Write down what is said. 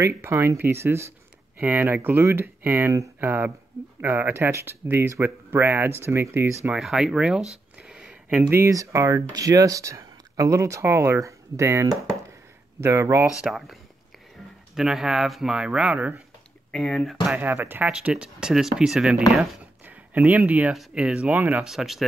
Straight pine pieces, and I glued and attached these with brads to make these my height rails. And these are just a little taller than the raw stock. Then I have my router, and I have attached it to this piece of MDF. And the MDF is long enough such that